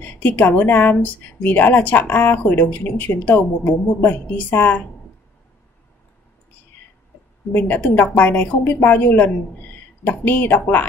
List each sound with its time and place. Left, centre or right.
0.0 s speech: left
7.5 s speech: left